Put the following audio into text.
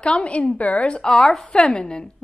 Come in pairs are feminine.